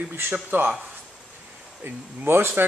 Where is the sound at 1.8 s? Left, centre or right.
Right.